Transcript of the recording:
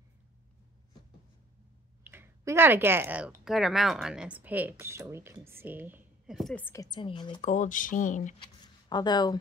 We got to get a good amount on this page so we can see if this gets any of the gold sheen. Although,